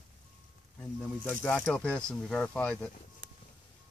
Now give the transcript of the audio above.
And then we dug backhoe pits and we verified that.